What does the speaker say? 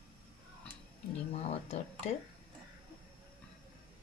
இப்படி மாவை தொட்டு.